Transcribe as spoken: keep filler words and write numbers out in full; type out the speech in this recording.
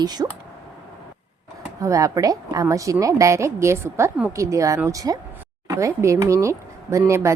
દઈશું. હવે આપણે આ મશીનને ડાયરેક્ટ ગેસ ઉપર મૂકી દેવાનું છે. હવે બે મિનિટ બંને બાજુ.